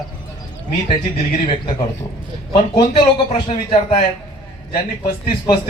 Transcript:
मी त्याची दिलगिरी व्यक्त करतो. पण कोणते लोक प्रश्न विचारतायत? ज्यांनी 35 35.